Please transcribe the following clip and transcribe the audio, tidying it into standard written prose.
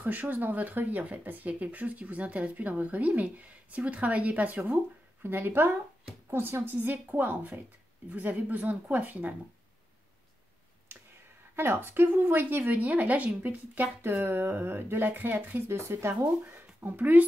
Chose dans votre vie en fait, parce qu'il y a quelque chose qui vous intéresse plus dans votre vie, mais si vous ne travaillez pas sur vous, vous n'allez pas conscientiser quoi en fait. Vous avez besoin de quoi finalement? Alors, ce que vous voyez venir, et là j'ai une petite carte de la créatrice de ce tarot en plus.